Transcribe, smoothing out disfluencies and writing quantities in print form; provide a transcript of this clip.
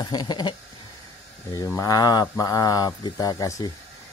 Ya, maaf, maaf, kita kasih.